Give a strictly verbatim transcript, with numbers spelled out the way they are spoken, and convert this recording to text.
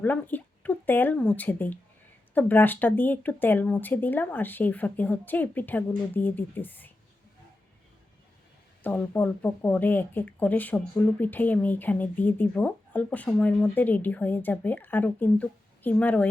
ভাবলাম একটু তেল মুছে দিই, তো ব্রাশটা দিয়ে একটু তেল মুছে দিলাম। আর সেই ফাঁকে হচ্ছে এই পিঠাগুলো দিয়ে দিতেছি। তো অল্প অল্প করে এক এক করে সবগুলো পিঠাই আমি এখানে দিয়ে দিব। অল্প সময়ের মধ্যে রেডি হয়ে যাবে। আরও কিন্তু কিমা রয়ে।